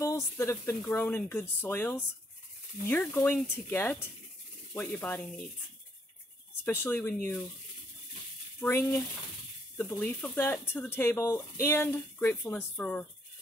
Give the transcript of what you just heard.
That have been grown in good soils, you're going to get what your body needs, especially when you bring the belief of that to the table and gratefulness for